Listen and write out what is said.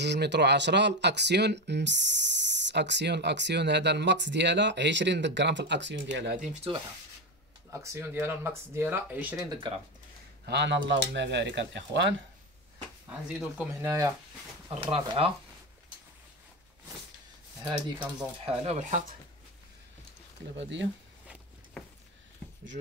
2 متر 10. الاكسيون اكسيون هذا ال max ديالها 20 غرام في الاكسيون ديالها، هذه مفتوحة الاكسيون ديالها ال max ديالها 20 غرام. هانا اللهم بارك الاخوان. غنزيدو لكم هنايا الرابعة، هذه كنظن في حالها بالحق. قلب هذه.